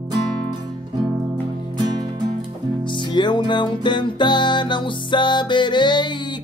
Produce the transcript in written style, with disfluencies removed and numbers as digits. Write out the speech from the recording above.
Se eu não tentar, não saberei.